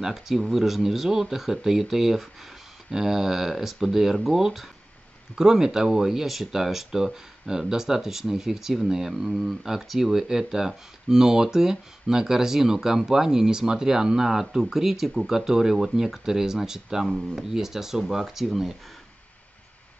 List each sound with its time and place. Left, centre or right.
0.0 s speech: centre
9.5 s speech: centre